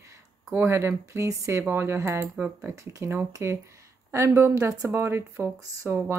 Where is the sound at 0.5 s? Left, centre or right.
Right.